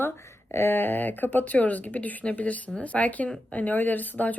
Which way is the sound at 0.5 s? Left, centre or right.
Left.